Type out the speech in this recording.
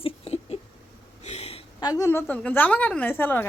একদম নতুন জামা কাটে নাই, সালোয়ার।